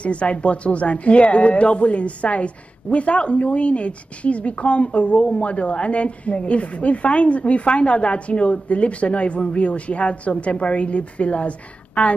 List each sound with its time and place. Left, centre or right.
0.0 s speech: left